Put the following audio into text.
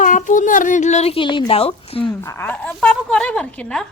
പാപ്പു എന്ന് പറഞ്ഞിട്ടുള്ളൊരു കിളി ഉണ്ടാവും. പാപ്പ കൊറേ പറിക്കണ്ട.